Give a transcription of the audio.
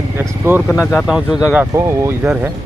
Explore करना चाहता हूँ जो जगह को, वो इधर है।